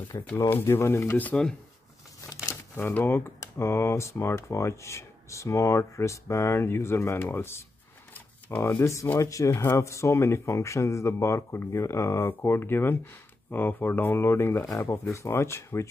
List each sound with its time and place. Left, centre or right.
0.1 s speech: left
0.5 s speech: left
1.3 s speech: centre
2.2 s a sound: left
2.9 s speech: left
9.2 s speech: left
9.5 s speech: left